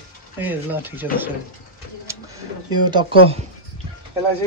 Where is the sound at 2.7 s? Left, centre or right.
Centre.